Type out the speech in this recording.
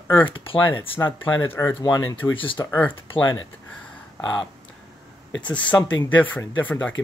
Earth planet. It's not Planet Earth 1 and 2. It's just the Earth planet. It's just something different documentary.